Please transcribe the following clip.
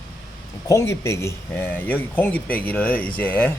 공기 빼기, 여기 공기 빼기를 이제.